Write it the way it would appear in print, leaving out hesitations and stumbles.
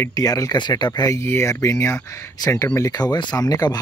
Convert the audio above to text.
TRL का setup है, ये अर्बेनिया सेंटर में लिखा हुआ है। सामने का।